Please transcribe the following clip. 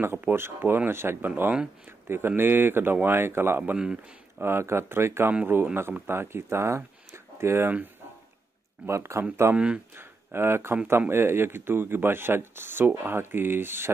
Nakapor sakpor nga shaj ban ong te kane ka dawai kala ban ka trekam ru nakamta kita te bat khamtam e yakitu ki ba shaj su ha ki.